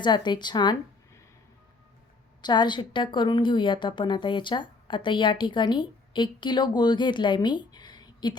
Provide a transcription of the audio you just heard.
जाते छान. 4 शिट्ट्या करून घेऊयात आपण आता याच्या. आता या ठिकाणी 1 किलो गूळ घेतला आहे मी. इथे.